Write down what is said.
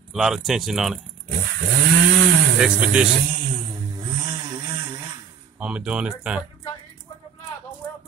A lot of tension on it. Expedition. Homie doing this thing.